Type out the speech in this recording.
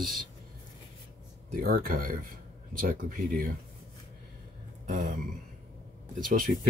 The archive encyclopedia. It's supposed to be